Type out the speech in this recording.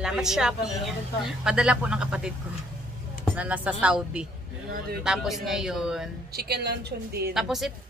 Salamat, Shopee. Padala po ng kapatid ko na nasa Saudi. Tapos ngayon, Chicken luncheon din. Tapos.